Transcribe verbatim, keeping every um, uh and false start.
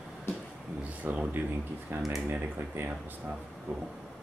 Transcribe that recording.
This little doohickey's kind of magnetic like the Apple stuff. Cool.